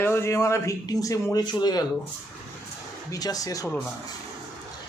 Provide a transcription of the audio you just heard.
যে মারা ভিকটিম সে মরে চলে গেল, বিচার শেষ হলো না।